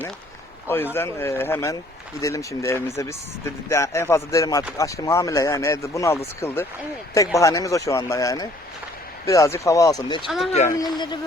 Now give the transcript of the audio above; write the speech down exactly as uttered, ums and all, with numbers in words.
O yüzden e, hemen gidelim şimdi evimize biz. Dedi- En fazla derim artık aşkım hamile yani evde bunaldı, sıkıldı. Evet. ya. Tek bahanemiz o şu anda yani. Birazcık hava alsın diye çıktık Ama yani. hamilelere.